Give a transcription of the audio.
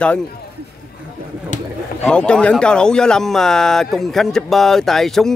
Thuận, một trong những cao thủ võ lâm mà cùng Khanh Super tài súng.